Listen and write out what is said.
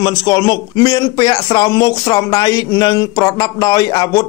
មិនស្គាល់មុខ មានពាក់ស្រោមមុខស្រោមដៃ និងប្រដាប់ដោយអាវុធ។